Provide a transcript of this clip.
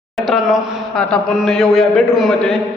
मित्रांनो, आता आपण येऊया बेडरूममध्ये.